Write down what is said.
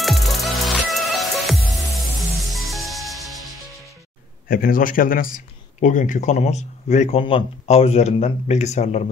Hepiniz hoş geldiniz. Bugünkü konumuz Wake on LAN. Ağ üzerinden bilgisayarlarımızı